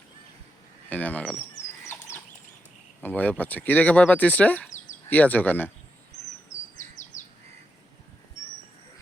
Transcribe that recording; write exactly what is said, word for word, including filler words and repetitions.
এই নেমে গেল, ভয় পাচ্ছে। কি দেখে ভয় পাচ্ছিস রে? কি আছে ওখানে?